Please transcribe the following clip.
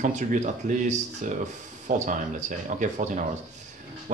Contribute at least full time, let's say. Okay, 14 hours.